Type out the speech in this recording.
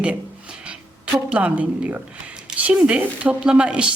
Toplam deniliyor. Şimdi toplama.